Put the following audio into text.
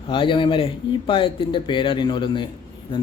ആ ചങ്ങന്മാരെ, ഈ പഴത്തിന്റെ പേരറിയുന്നോലൊന്ന്.